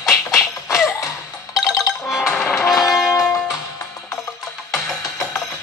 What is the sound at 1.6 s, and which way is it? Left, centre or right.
Music, centre.